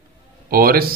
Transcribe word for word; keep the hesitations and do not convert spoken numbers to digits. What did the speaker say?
और।